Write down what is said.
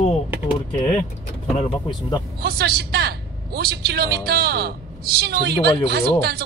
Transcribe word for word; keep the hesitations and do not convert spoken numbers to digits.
또 이렇게 전화를 받고 있습니다. 헛설 식당 오십 킬로미터 아, 제주도 신호 위반 가려고요. 과속 단속.